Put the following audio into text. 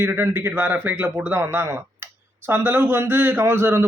Return ticket வேறு ஃப்ளைட்டில் போட்டு தான் வந்தாங்களாம். ஸோ அந்தளவுக்கு வந்து கமல் சார் வந்து.